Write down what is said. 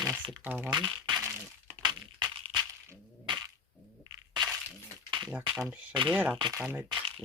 Nasypałam. Jak tam przebiera te kamyczki.